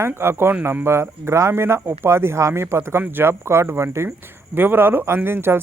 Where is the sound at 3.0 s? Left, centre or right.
Right.